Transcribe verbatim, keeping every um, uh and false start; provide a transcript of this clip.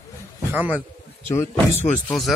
Hamma joy yuz foiz toza.